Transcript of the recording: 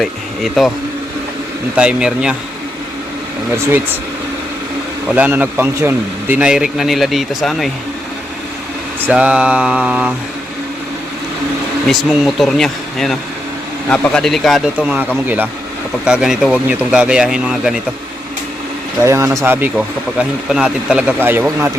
Ito, yung timer niya. Timer switch. Wala na nag-function. Dinirect na nila dito sa ano eh. Sa mismong motor niya. Ayan oh. Napakadelikado to, mga kamugil ah. Kapag ka ganito, huwag niyo itong gagayahin mga ganito. Kaya nga nasabi ko, kapag hindi pa natin talaga kaya, huwag natin.